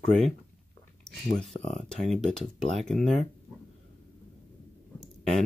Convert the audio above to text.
Gray with a tiny bit of black in there. And